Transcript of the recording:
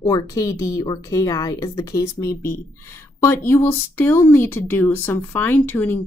or KD or KI as the case may be. But you will still need to do some fine-tuning.